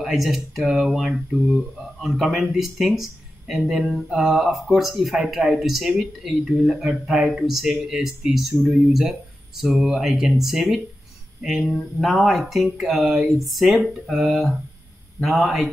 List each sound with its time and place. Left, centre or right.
0.0 s speech: centre
13.4 s speech: centre